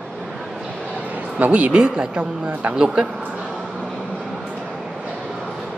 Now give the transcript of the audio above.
Mà quý vị biết là trong Tạng Luật á,